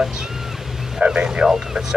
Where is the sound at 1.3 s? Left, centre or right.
Centre.